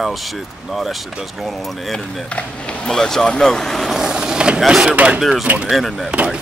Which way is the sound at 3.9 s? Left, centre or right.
Centre.